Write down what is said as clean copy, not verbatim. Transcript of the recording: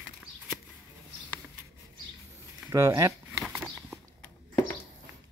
RS.